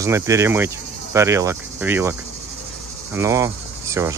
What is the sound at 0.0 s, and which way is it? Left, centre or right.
Speech, centre.